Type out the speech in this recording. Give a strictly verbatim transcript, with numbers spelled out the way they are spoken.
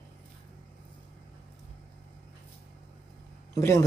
Блин.